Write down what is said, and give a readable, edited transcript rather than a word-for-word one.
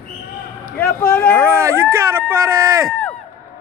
Yeah, buddy! All right, you got it, buddy!